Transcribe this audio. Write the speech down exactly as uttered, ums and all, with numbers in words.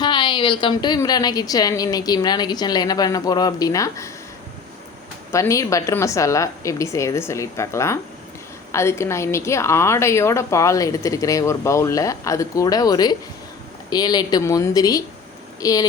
Hi, welcome to Imrana Kitchen. இன்றைக்கி இம்ரானா கிச்சனில் என்ன பண்ண போகிறோம் அப்படின்னா, பன்னீர் பட்டர் மசாலா எப்படி செய்கிறது சொல்லிட்டு பார்க்கலாம். அதுக்கு நான் இன்றைக்கி ஆடையோட பால் எடுத்துருக்கிறேன் ஒரு பவுலில். அது கூட ஒரு ஏழு எட்டு முந்திரி, ஏழு.